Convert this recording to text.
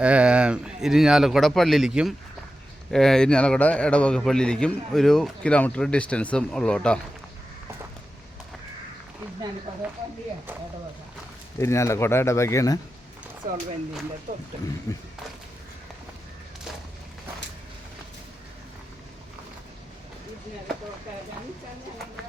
ഇരിഞ്ഞാലക്കുട പള്ളിയിലേക്കും ഇരിഞ്ഞാലക്കുട ഇടവക പള്ളിയിലേക്കും 1 കിലോമീറ്റർ ഡിസ്റ്റൻസും ഉള്ളൂ കേട്ടോ. ഇരിഞ്ഞാലക്കുട ഇടവകയാണ്. സോൾവെന്റിന്റെ തൊട്ട്.